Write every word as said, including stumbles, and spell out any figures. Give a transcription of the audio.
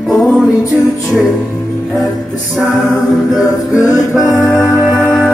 Only to trip at the sound of goodbye.